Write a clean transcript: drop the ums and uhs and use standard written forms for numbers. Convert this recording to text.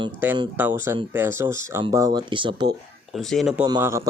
10,000 pesos ang bawat isa po. Kung sino po makakapag